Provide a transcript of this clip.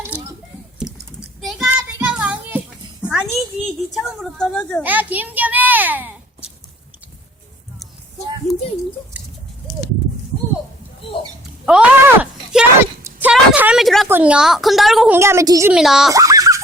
내가 왕이. 아니지, 네 처음으로 떨어져. 야, 김겸애. 윤재, 윤재. 오! 새로운 사람이 들어왔거든요. 근데 얼굴 공개하면 뒤집니다.